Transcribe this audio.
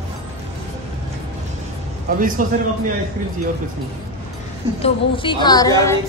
अभी इसको सिर्फ अपनी आइसक्रीम चाहिए और कुछ नहीं। तो वो उसी खा रहे हैं।